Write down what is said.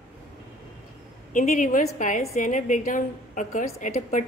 In the reverse bias, Zener breakdown occurs at a